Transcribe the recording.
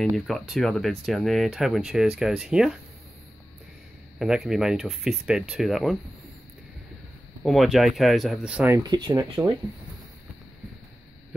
And you've got two other beds down there. Table and chairs goes here. And that can be made into a fifth bed too, that one. All my Jaycos have the same kitchen actually.